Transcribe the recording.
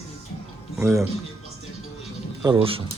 Ну як? Хороше.